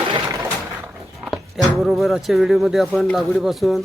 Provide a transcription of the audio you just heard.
त्याचबरोबर आजच्या व्हिडिओमध्ये आपण लागवडीपासून.